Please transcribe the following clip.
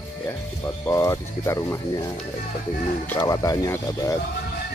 Ya, di pot-pot di sekitar rumahnya seperti ini perawatannya sahabat.